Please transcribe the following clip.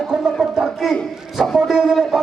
കൊന്നപ്പോ Turkey support ചെയ്തില്ലേ?